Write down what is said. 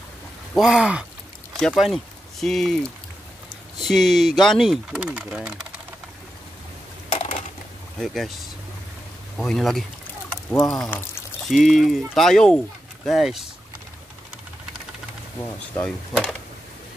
Wah, siapa ini? Si Gani. Wih, keren. Ayo guys. Oh, ini lagi. Wah, si Tayo, guys. Wah, si Tayo. Wah.